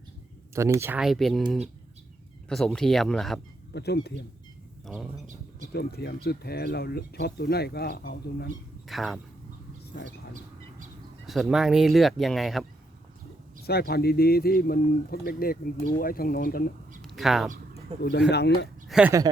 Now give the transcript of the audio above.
ตัวนี้ใช้เป็นผสมเทียมเหรอครับ ผสมเทียม อ๋อ ผสมเทียมสุดแท้เราชอบตัวไหนก็เอาตัวนั้น ครับ สายพันธุ์ ส่วนมากนี่เลือกยังไงครับ สายพันธุ์ดีๆ ที่มันพวกเด็กๆมันดูไอ้ทางโน้นกันนะ ครับ ตัวดังๆนะ